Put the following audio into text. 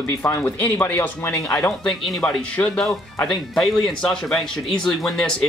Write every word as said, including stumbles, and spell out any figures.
Be fine with anybody else winning. I don't think anybody should, though. I think Bayley and Sasha Banks should easily win this.